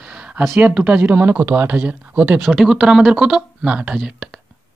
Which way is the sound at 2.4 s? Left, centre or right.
Centre.